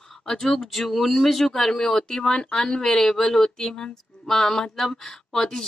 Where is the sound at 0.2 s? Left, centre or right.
Centre.